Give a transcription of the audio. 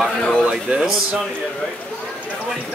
Rock and roll like this.